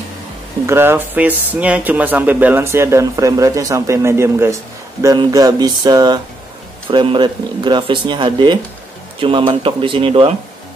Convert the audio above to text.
Grafisnya cuma sampai balance ya, dan frame rate-nya sampai medium guys. Dan gak bisa frame rate grafisnya HD, cuma mentok di sini doang.